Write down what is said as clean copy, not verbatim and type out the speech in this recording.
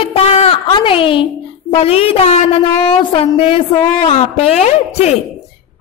અને બલિદાનનો સંદેશો આપે છે.